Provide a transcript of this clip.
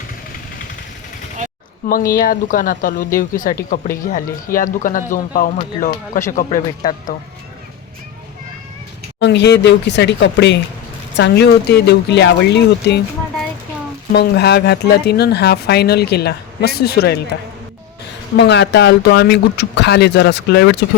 मग या दुकानात आलो देवकीसाठी कपडे घ्याले. या दुकानात जाऊन पाहू म्हटलं कसे कपडे भेटतात तर. मग हे देवकीसाठी कपडे चांगले होते, देवकीला आवडली होते. मग हा घातला तिनं, हा फायनल केला. मस्त दिसू राहिला. मग आता आलतो आम्ही गुपचूप खाले जरासं लय वेळचं.